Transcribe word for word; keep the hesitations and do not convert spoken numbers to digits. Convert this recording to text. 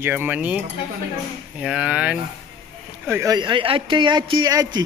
Germany. Ayan. Ay, ay, ay, achi, achi, achi.